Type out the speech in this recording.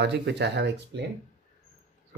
Logic which I have explained.